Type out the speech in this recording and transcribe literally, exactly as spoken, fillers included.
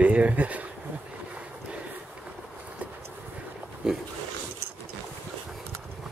Here. Hmm.